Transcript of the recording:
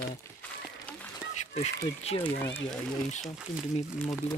Je peux te dire, il y a une centaine de mobilhomes.